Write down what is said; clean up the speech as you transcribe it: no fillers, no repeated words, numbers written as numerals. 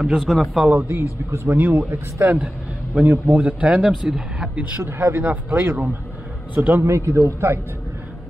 I'm just gonna follow these because when you extend, when you move the tandems, it should have enough playroom. So don't make it all tight.